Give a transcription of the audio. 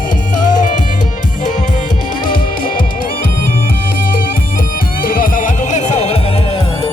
พี่น้องตะวันลุกเล่นเศร้ากันแล้วกันนะ